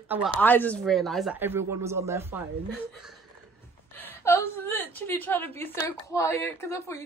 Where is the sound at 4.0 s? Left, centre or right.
Centre.